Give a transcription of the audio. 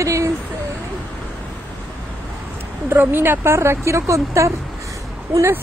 Romina Parra, quiero contar una